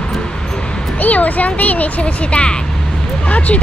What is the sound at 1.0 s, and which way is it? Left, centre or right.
Speech, left.